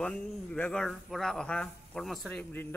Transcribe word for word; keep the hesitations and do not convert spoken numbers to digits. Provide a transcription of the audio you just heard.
বন বিভাগৰ পৰা অহা কৰ্মচাৰীবৃন্দ।